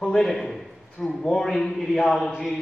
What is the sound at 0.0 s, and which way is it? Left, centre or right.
A man's voice, centre.